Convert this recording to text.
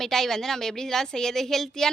மிட்டாய் வந்து நம்ம எப்படிலாம் செய்யறது, ஹெல்த்தியாக.